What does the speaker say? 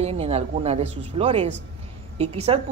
En alguna de sus flores y quizás.